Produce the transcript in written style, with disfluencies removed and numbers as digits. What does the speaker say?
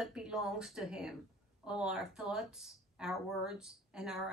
That belongs to him, all our thoughts, our words, and our